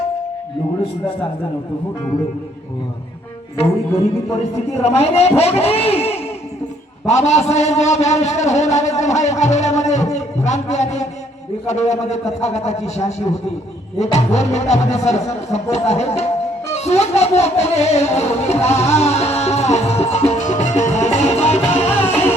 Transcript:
लुगडं सुद्धा चांगलं नव्हतं हो, लुगडं. एवढी गरिबी परिस्थिती रमाईने भोगली. बाबासाहेब जेव्हा बॅरिस्टर होऊ लागले तेव्हा एका डोळ्यामध्ये क्रांती आणि एका डोळ्यामध्ये तथागताची शांती होती. 1-2 मिनिटामध्ये सर संपवत आहे. सूट बूट.